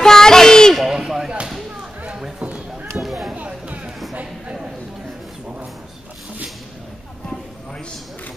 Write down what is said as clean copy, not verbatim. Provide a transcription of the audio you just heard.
Patty! Qualify with or without selling. Nice.